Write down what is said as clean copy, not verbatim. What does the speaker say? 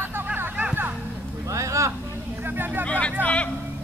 Baiklah.